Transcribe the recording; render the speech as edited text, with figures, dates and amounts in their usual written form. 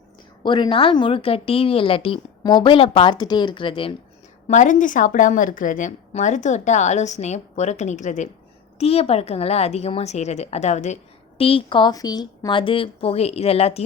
ஒரு நாள் முழுக்க டிவி இல்லாட்டி மொபைலை பார்த்துட்டே இருக்கிறது, மருந்து சாப்பிடாம இருக்கிறது, மருத்துவர்கிட்ட ஆலோசனையை புறக்கணிக்கிறது, தீய பழக்கங்களை அதிகமாக செய்கிறது, அதாவது டீ, காஃபி, மது, புகை இது எல்லாத்தையும்.